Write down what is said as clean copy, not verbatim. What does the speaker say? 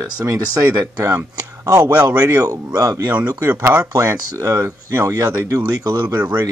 I mean, to say that, oh, well, nuclear power plants, yeah, they do leak a little bit of